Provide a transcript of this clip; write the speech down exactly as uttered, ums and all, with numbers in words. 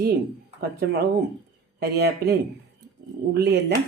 പച്ചമുളകും കരിവേപ്പിലയും ഉള്ളിയെല്ലാം.